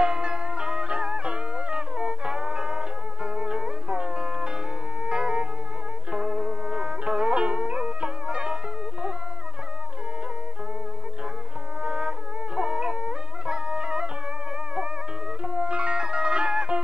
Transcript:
(no speech)